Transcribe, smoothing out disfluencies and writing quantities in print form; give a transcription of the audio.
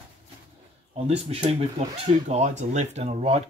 On this machine we've got two guides, a left and a right.